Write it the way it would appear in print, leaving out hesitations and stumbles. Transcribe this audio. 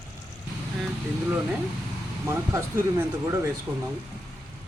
ఇందులోనే మనం కస్తూరి మెంత కూడా వేసుకుందాం.